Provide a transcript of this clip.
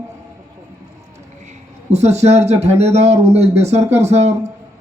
Pusad शहरचे Thanedar Umesh बेसरकर sir,